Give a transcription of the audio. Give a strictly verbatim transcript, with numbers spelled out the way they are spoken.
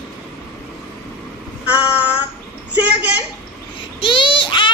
Uh, say again. T.